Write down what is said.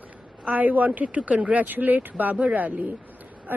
I wanted to congratulate Babar Ali, a